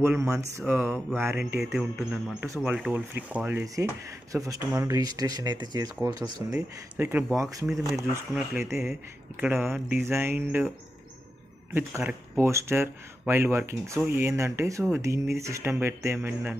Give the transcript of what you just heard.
12 months warranty అయితే ఉంటుందన్నమాట. So వాళ్ళు toll free call చేసి, సో ఫస్ట్ మనం రిజిస్ట్రేషన్ అయితే చేసుకోవాల్సి వస్తుంది. సో ఇక్కడ బాక్స్ మీద మీరు చూసుకున్నట్లయితే ఇక్కడ designed with correct posture while working. So ఏంటంటే, సో దీని మీద సిస్టమ్ పెడితే ఏమైందంటే